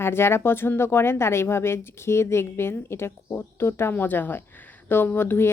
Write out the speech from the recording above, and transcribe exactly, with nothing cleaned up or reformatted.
আর যারা পছন্দ করেন তারা এভাবে খেয়ে দেখবেন এটা কতটা মজা হয়। তো ধুয়ে।